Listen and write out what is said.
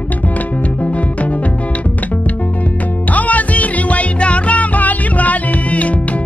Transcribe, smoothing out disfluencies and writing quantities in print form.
Mawaziri wa idara mbalimbali.